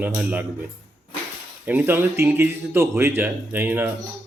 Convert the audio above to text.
হয় লাগবে। এমনিতে আমাদের 3 কেজিতে তো হয়ে যায়, জানি না।